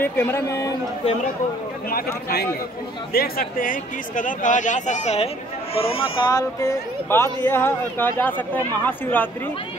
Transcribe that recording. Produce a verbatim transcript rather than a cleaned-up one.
Camera में camera को घुमा के दिखाएंगे, देख सकते हैं किस कदर कहा जा सकता है कोरोना काल के बाद यह कहा जा सकता है महाशिवरात्रि।